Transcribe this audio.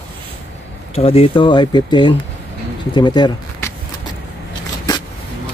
Tsaka dito ay 15 cm.